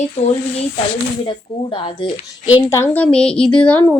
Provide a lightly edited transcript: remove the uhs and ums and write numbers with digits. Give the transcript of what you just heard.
தோல்வியை தழுவிவிடக்கூடாது. என் தங்கமே, இதுதான்.